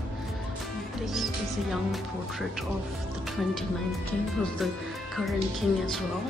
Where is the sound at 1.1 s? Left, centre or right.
Centre.